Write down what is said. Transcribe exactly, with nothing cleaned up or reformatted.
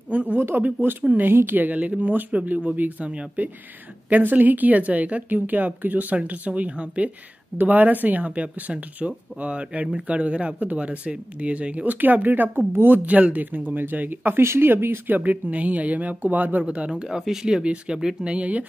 वो तो अभी पोस्टपोन नहीं किया गया, लेकिन मोस्ट प्रोबेबली वो भी एग्ज़ाम यहाँ पे कैंसिल ही किया जाएगा, क्योंकि आपके जो सेंटर्स हैं वो यहाँ पे दोबारा से यहाँ पे आपके सेंटर जो एडमिट कार्ड वगैरह आपको दोबारा से दिए जाएंगे। उसकी अपडेट आपको बहुत जल्द देखने को मिल जाएगी। ऑफिशियली अभी इसकी अपडेट नहीं आई है, मैं आपको बार बार बता रहा हूँ कि ऑफिशियली अभी इसकी अपडेट नहीं आई है।